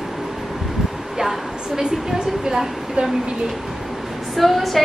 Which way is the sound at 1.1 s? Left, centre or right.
Centre.